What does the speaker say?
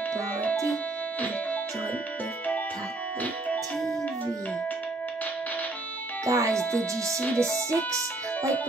Party and join with Tatley TV. Guys, did you see the 6 like?